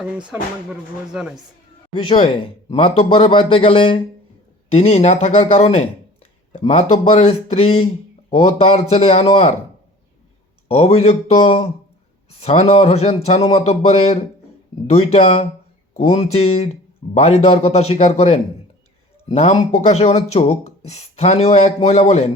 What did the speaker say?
সানু মাতব্বর জানাইছে। বিষয়ে মাতব্বরের বাড়িতে গেলে তিনি না থাকার কারণে মাতব্বরের স্ত্রী ও তার ছেলে আনোয়ার অভিযুক্ত সানোয়ার হোসেন ছানু মাতব্বরের দুইটা কুঞ্চির বাড়ি দেওয়ার কথা স্বীকার করেন। নাম প্রকাশে অনিচ্ছুক স্থানীয় এক মহিলা বলেন।